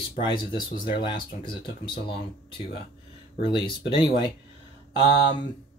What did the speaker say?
Surprised if this was their last one because it took them so long to release. But anyway,